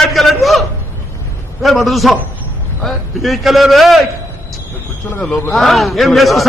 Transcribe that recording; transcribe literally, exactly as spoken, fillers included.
బయటకు వెళ్ళండి. ఏ మాట చూసావు పీకలేరే. కూర్చోాలి కదా లోపల. ఏం చేస్తావు?